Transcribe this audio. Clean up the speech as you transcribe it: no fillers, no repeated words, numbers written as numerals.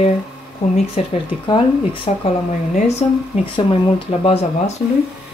Cu un mixer vertical, exact ca la maioneză, mixăm mai mult la baza vasului.